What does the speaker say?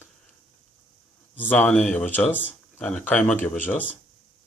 Zane yapacağız. Yani kaymak yapacağız.